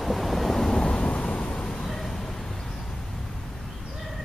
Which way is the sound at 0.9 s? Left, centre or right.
Left.